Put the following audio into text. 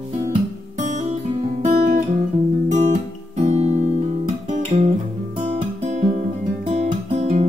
(no speech)